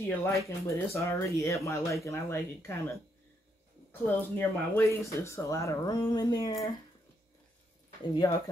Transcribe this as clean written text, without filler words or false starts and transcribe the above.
Your liking, but it's already at my liking. I like it kind of close near my waist. It's a lot of room in there. If y'all can.